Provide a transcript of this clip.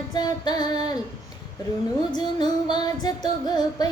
ताल, रुणू झुनू वाजतो ग.